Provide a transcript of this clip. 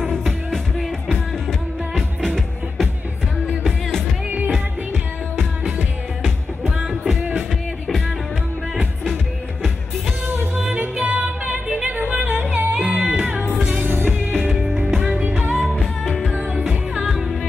1, 2, 3, it's gonna run back to me. Something this way that they never wanna live. 1, 2, 3, they gonna run back to me. They always wanna go, but they never wanna live. On the oh, oh, oh, they.